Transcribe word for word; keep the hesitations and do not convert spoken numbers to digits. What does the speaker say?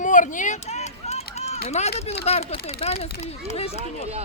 Тимур, ні? Не надо під удар коти, Даня стоїть. Вище, Тимур.